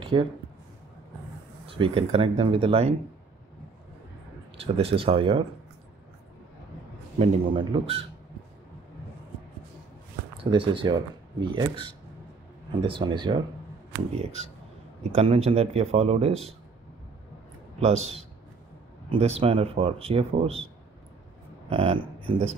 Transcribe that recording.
Here, so we can connect them with a line. So this is how your bending moment looks. So this is your Vx and this one is your Bx. The convention that we have followed is plus this manner for shear force and in this